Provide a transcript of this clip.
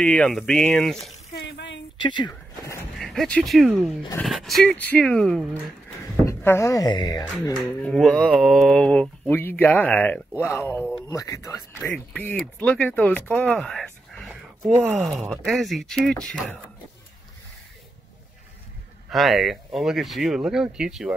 On the beans. Okay, bye. Choo choo. Hey, choo choo. Choo choo. Hi. Whoa. What you got? Whoa. Look at those big beads. Look at those claws. Whoa. Ezzy choo choo. Hi. Oh, look at you. Look how cute you are.